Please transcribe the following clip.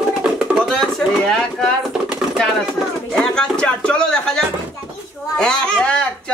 কত আছে? 1 আর 4 আছে। 1 আর 4। চলো দেখা যাক। 1 1।